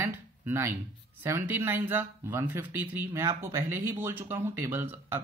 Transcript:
And 9, 17 9 ज़ा 153। मैं आपको पहले ही बोल चुका हूँ टेबल्स।